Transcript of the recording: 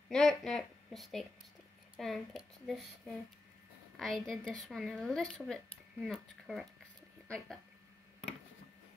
No, no, mistake, mistake. And put this here. I did this one a little bit not correctly, like that.